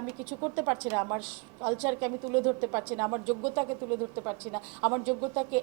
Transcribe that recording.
আমি কিছু করতে পারছি না, আমার কালচারকে আমি তুলে ধরতে পারছি না, আমার যোগ্যতাকে তুলে ধরতে পারছি না, আমার যোগ্যতাকে।